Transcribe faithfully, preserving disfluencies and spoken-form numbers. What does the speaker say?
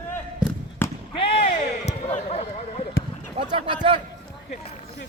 오케이. 바짝 바짝. 오케이.